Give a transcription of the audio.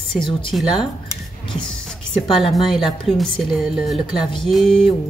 Ces outils-là, qui c'est pas la main et la plume, c'est le clavier.